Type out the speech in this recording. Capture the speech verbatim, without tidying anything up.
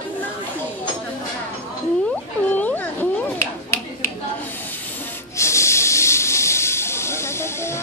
嗯嗯嗯。